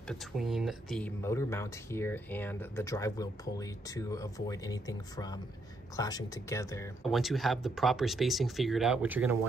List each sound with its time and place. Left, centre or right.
0.1 s speech: centre
7.0 s speech: centre